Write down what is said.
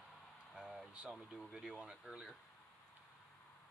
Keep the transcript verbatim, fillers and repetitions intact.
Uh, you saw me do a video on it earlier.